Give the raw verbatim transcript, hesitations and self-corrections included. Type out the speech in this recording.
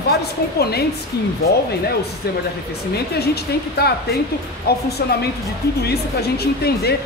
Vários componentes que envolvem, né, o sistema de arrefecimento, e a gente tem que estar atento ao funcionamento de tudo isso para a gente entender.